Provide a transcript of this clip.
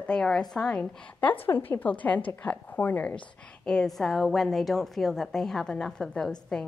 They are assigned. That's when people tend to cut corners, is when they don't feel that they have enough of those things.